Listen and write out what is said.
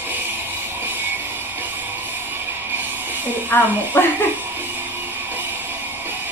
El amo.